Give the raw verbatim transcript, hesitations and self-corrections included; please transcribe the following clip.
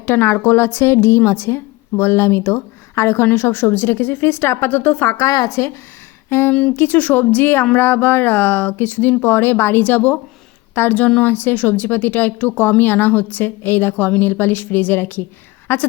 একটা নারকোল আছে, ডিম আছে, বললামই তো। আর ওখানে সব সবজি রেখেছি। ফ্রিজটা আপাতত ফাঁকাই আছে। কিছু সবজি আমরা আবার কিছুদিন পরে বাড়ি যাব, তার জন্য হচ্ছে সবজিপাতিটা একটু কমই আনা হচ্ছে। এই দেখো আমি নেল পালিশ ফ্রিজে রাখি। আচ্ছা।